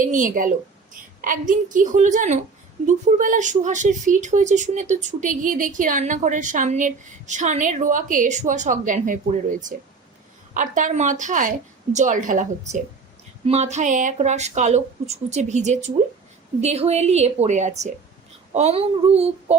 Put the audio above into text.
নিয়ে গেল। একদিন কি হলো জানো, দুপুরবেলা সুহাসের ফিট হয়েছে শুনে তো ছুটে গিয়ে দেখি রান্নাঘরের সামনের শানের রোয়াকে সুহাস অজ্ঞান হয়ে পড়ে রয়েছে, আর তার মাথায় জল ঢালা হচ্ছে। মাথায় এক রাশ কালো কুচকুচে ভিজে চুল, দেহ এলিয়ে পড়ে আছে। অমন রূপ।